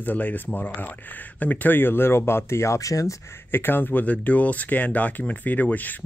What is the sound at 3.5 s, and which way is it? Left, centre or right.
Speech, left.